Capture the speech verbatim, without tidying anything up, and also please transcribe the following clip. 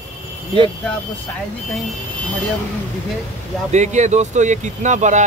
ये आपको शायद ही कहीं मड़िया दिखे। देखिए दोस्तों ये कितना बड़ा।